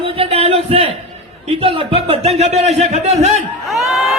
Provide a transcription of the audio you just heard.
જે ડાયલોગ છે એ તો લગભગ બધાને ખબર હશે, ખબર છે ને?